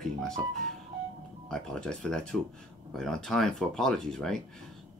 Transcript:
Repeating myself. I apologize for that too. Right on time for apologies, right?